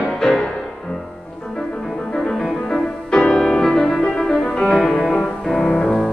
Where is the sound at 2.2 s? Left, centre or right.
Centre.